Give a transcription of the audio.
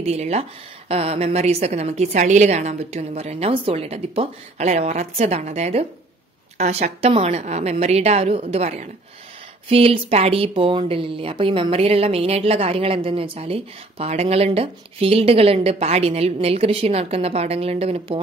രീതിയിലുള്ള മെമ്മറീസൊക്കെ നമുക്ക് ഈ ചളിയിൽ കാണാൻ പറ്റുമെന്ന് പറയാം. Now solid, അതിപ്പോൾ വളരെ ഉറച്ചതാണ്, അതായത് ശക്തമാണ് ആ മെമ്മറിയുടെ ആ ഒരു ഇത് പറയാണ്. Fields, paddy, pond, lily. അപ്പോൾ ഈ മെമ്മറിയിലുള്ള മെയിൻ ആയിട്ടുള്ള കാര്യങ്ങൾ എന്തെന്ന് വെച്ചാൽ പാടങ്ങളുണ്ട്, ഫീൽഡുകളുണ്ട്, പാഡി നെൽകൃഷി നടക്കുന്ന പാടങ്ങളുണ്ട്, പിന്നെ.